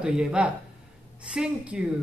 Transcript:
といえば、